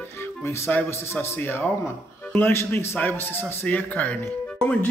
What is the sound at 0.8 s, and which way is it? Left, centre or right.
Speech, left.